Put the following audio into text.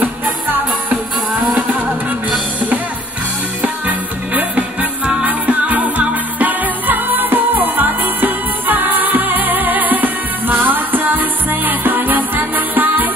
เมาจนเซ่ก็ยังอันหลาย